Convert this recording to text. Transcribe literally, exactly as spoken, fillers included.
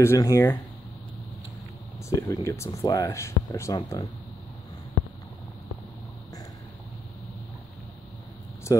In here. Let's see if we can get some flash or something. So.